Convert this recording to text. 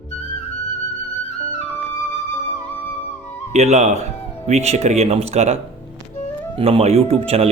ಎಲ್ಲ ವೀಕ್ಷಕರಿಗೆ ನಮಸ್ಕಾರ. ನಮ್ಮ ಯೂಟ್ಯೂಬ್ ಚಾನಲ್.